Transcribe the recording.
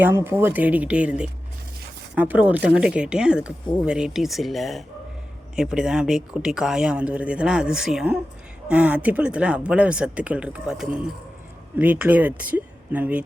தெரியாமல் பூவை தேடிக்கிட்டே இருந்தேன். அப்புறம் ஒருத்தங்கிட்ட கேட்டேன், அதுக்கு பூ வெரைட்டிஸ் இல்லை, இப்படி தான் அப்படியே குட்டி காயாக வந்து வருது. இதெல்லாம் அதிசயம். அத்திப்பழத்தில் அவ்வளவு சத்துக்கள் இருக்குது பார்த்துக்கோங்க. வீட்டிலே வச்சு நம்ம.